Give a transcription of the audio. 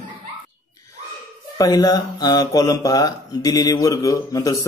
पहिला कॉलम पहा, दिलेले वर्ग, नंतर.